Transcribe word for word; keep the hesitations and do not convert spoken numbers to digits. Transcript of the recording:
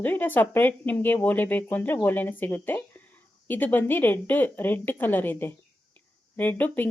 ಇಲ್ಲ ಸಪ್ರೇಟ್ ನಿಮಗೆ ಓಲೆ ಬೇಕು ಅಂದರೆ ಓಲೆನೇ ಸಿಗುತ್ತೆ. ಇದು ಬಂದು red red colour ಇದೆ, ರೆಡ್ಡು ಪಿಂಕ್.